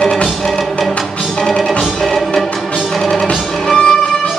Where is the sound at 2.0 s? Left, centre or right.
Centre.